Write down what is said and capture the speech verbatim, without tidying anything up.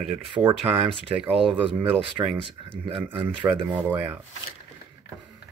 I did it four times to take all of those middle strings and, and unthread them all the way out.